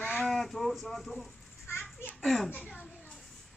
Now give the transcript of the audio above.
าธุสาธุ